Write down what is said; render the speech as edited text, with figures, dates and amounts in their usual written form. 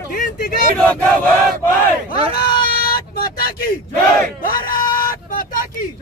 तीन तिघे. भारत माता की जय! भारत माता की.